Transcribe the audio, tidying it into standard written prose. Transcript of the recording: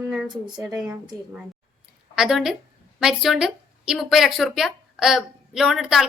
ഞാൻ സൂയിസൈഡ് ചെയ്യാൻ തീരുമാനിച്ചു. അതുകൊണ്ട് മരിച്ചുകൊണ്ട് ഈ 30 ലക്ഷം റുപ്യ ലോൺ എടുത്ത.